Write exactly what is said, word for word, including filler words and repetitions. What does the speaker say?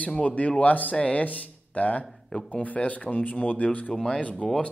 Esse modelo A C S, tá? Eu confesso que é um dos modelos que eu mais gosto.